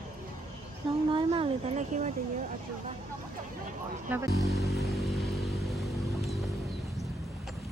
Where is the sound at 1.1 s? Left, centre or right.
Centre.